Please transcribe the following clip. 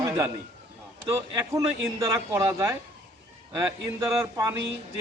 অসুবিধা নেই। তো এখনো ইন্দারা করা যায়। ইন্দারার পানি যে।